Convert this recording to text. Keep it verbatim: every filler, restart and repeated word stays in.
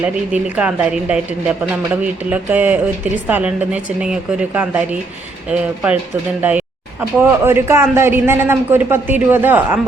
രീതിയിൽ കാന്താരി ഉണ്ടായിട്ടുണ്ട്. അപ്പോൾ നമ്മുടെ വീട്ടിലൊക്കെ ഒത്തിരി സ്ഥലം ഉണ്ടെന്ന് വെച്ചിട്ടുണ്ടെങ്കിൽ ഒരു കാന്താരി പഴുത്തതുണ്ടായി. അപ്പോൾ ഒരു കാന്താരിന്ന് തന്നെ നമുക്കൊരു പത്ത് ഇരുപതോ അമ്പ.